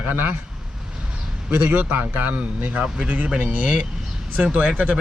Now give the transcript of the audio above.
กันนะ วิทยุต่างกันนี่ครับ วิทยุจะเป็นอย่างนี้ ซึ่งตัว S ก็จะเป็น